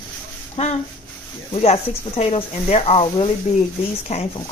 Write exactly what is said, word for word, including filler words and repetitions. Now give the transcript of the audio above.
Huh? Yeah. We got six potatoes, and they're all really big. These came from